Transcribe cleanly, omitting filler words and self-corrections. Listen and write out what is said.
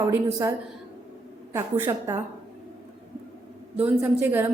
आवडीनुसार टाकू शकता. 2 चमचे गरम.